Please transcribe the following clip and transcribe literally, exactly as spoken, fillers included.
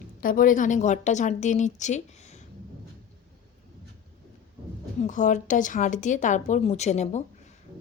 তারপর এখানে ঘরটা ঝাঁট দিয়ে নিচ্ছি। ঘরটা ঝাঁট দিয়ে তারপর মুছে নেব।